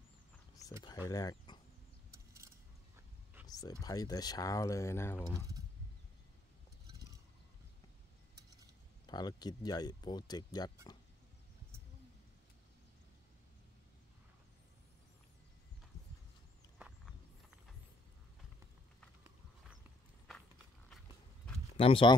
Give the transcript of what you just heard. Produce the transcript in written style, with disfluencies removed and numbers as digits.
เซอร์ไพรส์แรก เซอร์ไพรส์แต่เช้าเลยนะครับผม ภารกิจใหญ่โปรเจกต์ยักษ์ นำสอง